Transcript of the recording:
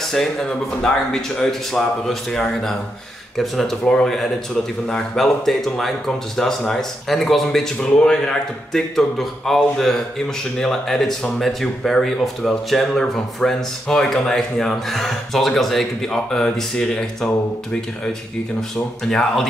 Zijn en we hebben vandaag een beetje uitgeslapen, rustig aangedaan. Ik heb zo net de vlog al geëdit, zodat hij vandaag wel op tijd online komt, dus dat is nice. En ik was een beetje verloren geraakt op TikTok door al de emotionele edits van Matthew Perry, oftewel Chandler van Friends. Oh, ik kan dat echt niet aan. Zoals ik al zei, ik heb die serie echt al 2 keer uitgekeken of zo. En ja, al die